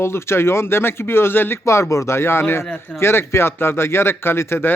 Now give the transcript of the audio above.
Oldukça yoğun. Demek ki bir özellik var burada. Yani Var Alaaddin abi. gerek fiyatlarda gerek kalitede.